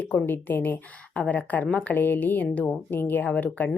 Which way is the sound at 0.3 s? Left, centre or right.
Left.